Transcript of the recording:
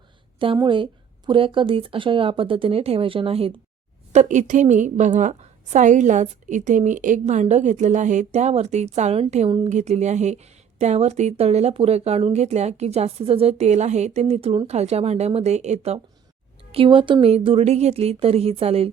त्यामुळे पुऱ्या कधीच अशा या पद्धतीने ठेवायच्या नाहीत. तर इथे मी बघा साईडलाच इथे मी एक भांडं घेतलेलं आहे, त्यावरती चाळण ठेवून घेतलेली आहे. त्यावरती तळलेल्या पुऱ्या काढून घेतल्या की जास्तीचं जे तेल आहे ते निथळून खालच्या भांड्यामध्ये येतं, किंवा तुम्ही दुरडी घेतली तरीही चालेल.